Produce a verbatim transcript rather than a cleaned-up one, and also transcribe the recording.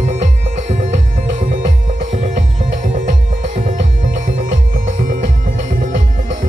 (no speech)